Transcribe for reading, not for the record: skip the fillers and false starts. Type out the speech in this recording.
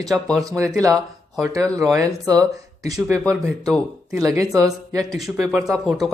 तिच्या पर्समध्ये तिला hotel रॉयलचं tissue paper भेटतो. ती लगेचच या टिश्यू पेपरचा फोटो.